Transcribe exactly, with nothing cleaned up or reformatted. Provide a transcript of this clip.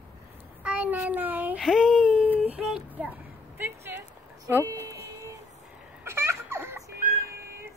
Hi, Nana. Hey. Picture. Picture. Oh. Cheese. Cheese.